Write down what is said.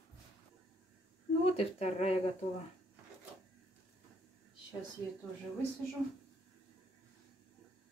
Ну вот и вторая готова. Сейчас я тоже высажу.